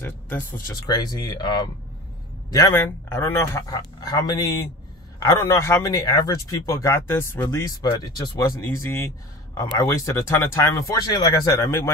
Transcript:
This was just crazy. Yeah, man. I don't know how many average people got this release, but it just wasn't easy. I wasted a ton of time. Unfortunately, like I said, I make money.